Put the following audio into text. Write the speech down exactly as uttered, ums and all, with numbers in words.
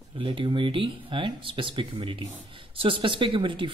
Relative humidity and specific humidity. So specific humidity.